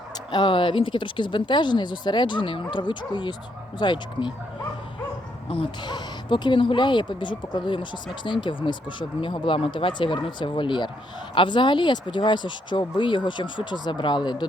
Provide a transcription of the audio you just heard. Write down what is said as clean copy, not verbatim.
Він такий трошки збентежений, зосереджений, він травичку їсть. Зайчик мій. От. Поки він гуляє, я побіжу, покладу йому щось смачненьке в миску, щоб у нього була мотивація вернутися в вольєр. А взагалі я сподіваюся, що би його чим швидше забрали.